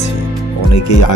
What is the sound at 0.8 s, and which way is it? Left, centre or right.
Speech, left.